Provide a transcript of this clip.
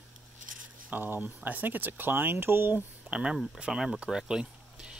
I think it's a Klein tool, if I remember correctly.